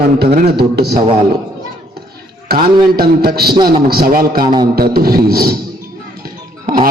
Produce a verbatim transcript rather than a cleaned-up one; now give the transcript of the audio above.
ಅಂತಂದ್ರೆ ದೊಡ್ಡ ಸವಾಲು. ಕಾನ್ವೆಂಟ್ ಅಂದ ತಕ್ಷಣ ನಮಗೆ ಸವಾಲು ಕಾಣುವಂಥದ್ದು ಫೀಸ್. ಆ.